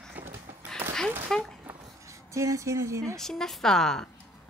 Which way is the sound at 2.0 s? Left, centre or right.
Right.